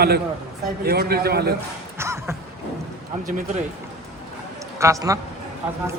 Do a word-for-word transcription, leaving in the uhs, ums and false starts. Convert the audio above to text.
मालक, हे हॉटेलचे मालक आमचे मित्र आहे. खास ना. खास.